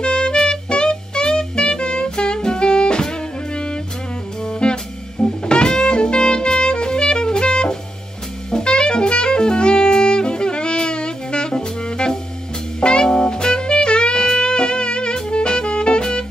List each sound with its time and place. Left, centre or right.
0.0 s music: left
4.5 s jazz: left
5.2 s music: left
8.5 s saxophone: left
15.2 s music: left